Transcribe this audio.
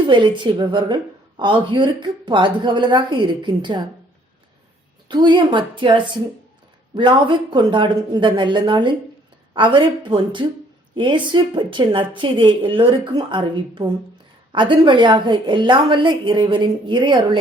வேலை செய்பவர்கள் ஆகியோருக்கு பாதுகாவலராக இருக்கின்றார். தூய மத்தியாசின் விழாவை கொண்டாடும் இந்த நல்ல நாளில் அவரை போன்று இயேசுவை பற்றிய நற்செய்தியை எல்லோருக்கும் அறிவிப்போம். அதன் வழியாக எல்லாம் வல்ல இறைவனின் இறை அருளை.